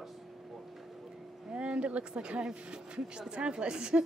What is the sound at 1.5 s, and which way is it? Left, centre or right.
Speech, right.